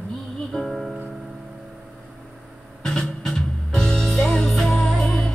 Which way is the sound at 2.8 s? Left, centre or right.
Centre.